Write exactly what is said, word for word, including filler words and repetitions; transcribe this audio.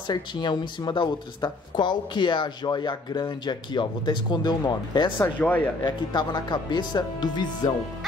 Certinha, uma em cima da outra, tá? Qual que é a joia grande aqui, ó? Vou até esconder o nome. Essa joia é a que tava na cabeça do Visão.